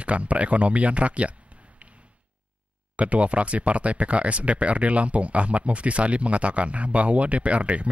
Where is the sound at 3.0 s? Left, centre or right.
Right.